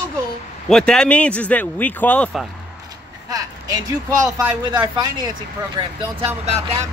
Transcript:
What that means is that we qualify. And you qualify with our financing program. Don't tell them about that.